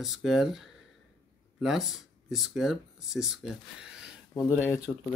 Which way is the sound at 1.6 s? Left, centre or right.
Centre.